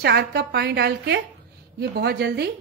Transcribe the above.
4 cup पानी डाल के ये बहुत जल्दी।